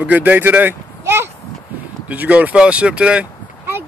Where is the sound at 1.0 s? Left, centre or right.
Right.